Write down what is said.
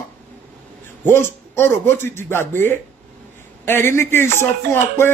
Òròbó ti dìgbàgbé. Ẹ̀rí ní kí n sọ fún ọ pé.